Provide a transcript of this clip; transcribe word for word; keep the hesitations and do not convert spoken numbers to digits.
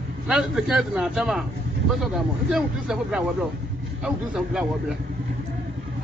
Na the kid na atama bɛsɔ da mo nti ehu Kristo bra wɔ brɛ, ehu Kristo bra wɔ brɛ.